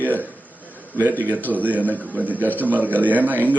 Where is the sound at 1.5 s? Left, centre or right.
Right.